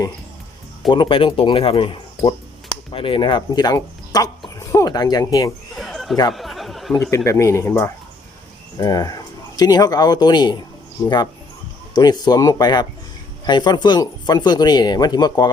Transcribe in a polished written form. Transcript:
กดลงไปตรงๆเลยครับนี่กดลงไปเลยนะครับ มันจะดังก๊อกโอ้ดังอย่างแฮง นี่ครับ มันจะเป็นแบบนี้นี่เห็นป่ะ ทีนี้เขาก็เอาตัวนี้นี่ครับ ตัวนี้สวมลงไปครับ ให้ฟันเฟืองตัวนี้เนี่ยมันที่มากอ